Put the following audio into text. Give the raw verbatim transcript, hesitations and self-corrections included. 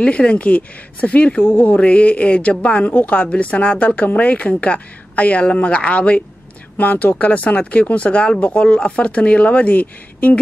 Lixdankii safiirkii ugu horeeyey ee Jabaan u qaabilsanaa dalka Maraykanka ayaa la magacaabay. Maantoo kale sanadkii kun sagaal boqol afartan iyo labadii.